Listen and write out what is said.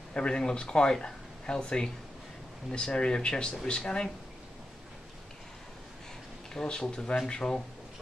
Everything looks quite healthy in this area of chest that we're scanning. Dorsal to ventral.